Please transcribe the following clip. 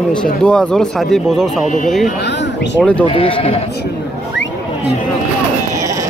Мешавад 2100 бозор савдо кардагӣ, ҳоли додагиш не.